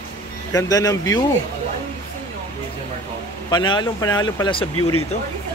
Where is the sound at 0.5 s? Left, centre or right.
Centre.